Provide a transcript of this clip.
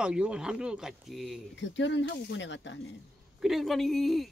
요 산도 갔지. 그 결혼하고 군에 갔다 하네. 그러니까 이.